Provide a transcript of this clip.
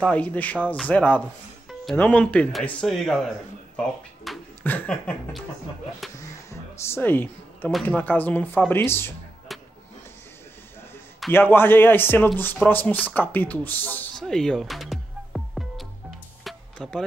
Aí e deixar zerado. É não, mano Pedro? É isso aí, galera. Top. Isso aí. Estamos aqui na casa do mano Fabrício. E aguarde aí as cenas dos próximos capítulos. Isso aí, ó. Tá parecendo.